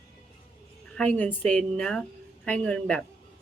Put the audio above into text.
ให้เงินเซ็นนะ ให้เงินแบบ